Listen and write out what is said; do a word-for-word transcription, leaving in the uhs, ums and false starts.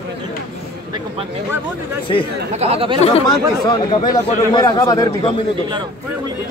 Sí. Son panties, son. Acapela cuatro primera capa térmica. Dos minutos.